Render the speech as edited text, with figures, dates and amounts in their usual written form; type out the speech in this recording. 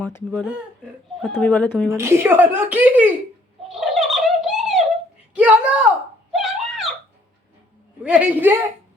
তুমি বলো, তুমি বলো, তুমি বলো। কি হলো? কি কি হলো? এই রে।